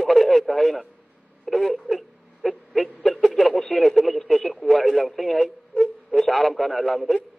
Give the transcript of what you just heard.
Hore ay tahayna cid jalaq u siinaysa ma jirte. Shirku waa cilaamsan yahay, beesha caalamkaana cilaamiday.